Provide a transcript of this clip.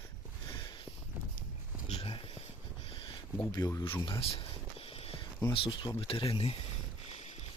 Że gubią już u nas. U nas są słabe tereny.